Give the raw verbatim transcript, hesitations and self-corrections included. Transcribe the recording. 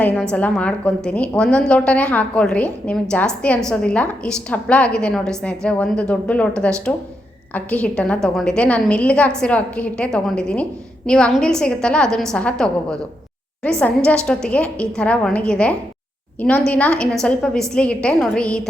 ಇನ್ನೊಂದು ಸಲ ಮಾಡ್ಕೊತೀನಿ. ಒಂದೊಂದು ಲೋಟನೇ ಹಾಕ್ಕೊಳ್ರಿ, ನಿಮಗೆ ಜಾಸ್ತಿ ಅನಿಸೋದಿಲ್ಲ. ಇಷ್ಟು ಹಪ್ಪಳ ಆಗಿದೆ ನೋಡಿರಿ ಸ್ನೇಹಿತರೆ. ಒಂದು ದೊಡ್ಡ ಲೋಟದಷ್ಟು ಅಕ್ಕಿ ಹಿಟ್ಟನ್ನು ತೊಗೊಂಡಿದ್ದೆ ನಾನು. ಮಿಲ್ಗೆ ಹಾಕ್ಸಿರೋ ಅಕ್ಕಿ ಹಿಟ್ಟೇ ತೊಗೊಂಡಿದ್ದೀನಿ. ನೀವು ಅಂಗಡೀಲಿ ಸಿಗುತ್ತಲ್ಲ, ಅದನ್ನು ಸಹ ತೊಗೋಬೋದು. ನೋಡಿರಿ, ಸಂಜೆ ಅಷ್ಟೊತ್ತಿಗೆ ಈ ಥರ ಒಣಗಿದೆ. ಇನ್ನೊಂದು ದಿನ ಇನ್ನೊಂದು ಸ್ವಲ್ಪ ಬಿಸಿಲಿಗಿಟ್ಟೆ ನೋಡಿರಿ ಈ.